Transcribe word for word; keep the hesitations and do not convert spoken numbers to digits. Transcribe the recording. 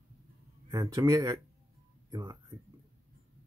And to me, I, you know,